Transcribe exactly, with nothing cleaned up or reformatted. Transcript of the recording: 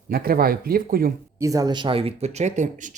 Накриваю плівкою і залишаю відпочити.